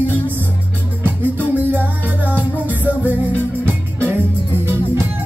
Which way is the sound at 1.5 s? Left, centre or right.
Right.